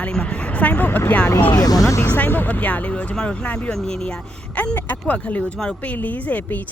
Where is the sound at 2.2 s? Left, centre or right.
Left.